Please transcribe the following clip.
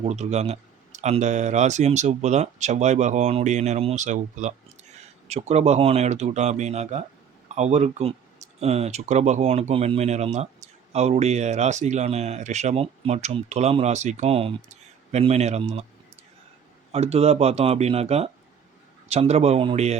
கொடுத்துருக்காங்க. அந்த ராசியும் சிவப்பு தான், செவ்வாய் பகவானுடைய நிறமும் சிவப்பு தான். சுக்கிர பகவானை எடுத்துக்கிட்டோம் அப்படின்னாக்கா அவருக்கும் சுக்கிர பகவானுக்கும் வெண்மை நிறம் தான். அவருடைய ராசிகளான ரிஷபம் மற்றும் துலாம் ராசிக்கும் வெண்மை நிறம் தான். அடுத்ததாக பார்த்தோம் அப்படின்னாக்கா சந்திர பகவானுடைய.